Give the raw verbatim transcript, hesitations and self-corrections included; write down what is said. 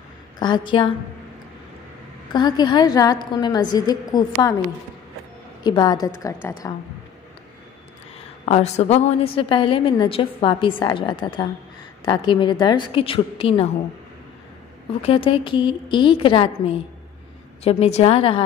कहा क्या? कहा कि हर रात को मैं मस्जिद कूफ़ा में इबादत करता था और सुबह होने से पहले मैं नजफ़ वापस आ जाता था ताकि मेरे दर्स की छुट्टी न हो। वो कहता है कि एक रात में जब मैं जा रहा।